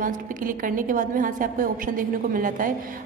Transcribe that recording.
पे क्लिक करने के बाद में यहाँ से आपको ऑप्शन देखने को मिल जाता है।